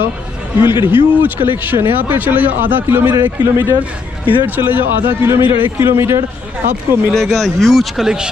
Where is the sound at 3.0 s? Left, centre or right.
Right.